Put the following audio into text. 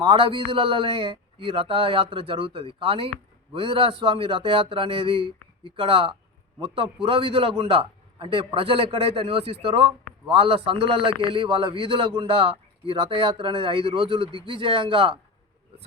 మాడవీధులలోనే ఈ రథయాత్ర జరుగుతుంది. కానీ గోవిందరాజస్వామి రథయాత్ర అనేది ఇక్కడ మొత్తం పురవీధుల గుండా, అంటే ప్రజలు ఎక్కడైతే నివసిస్తారో వాళ్ళ సందులలోకి వెళ్ళి వాళ్ళ వీధుల గుండా ఈ రథయాత్ర అనేది 5 రోజులు దిగ్విజయంగా.